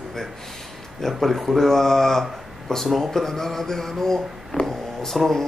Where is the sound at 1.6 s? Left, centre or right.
Centre.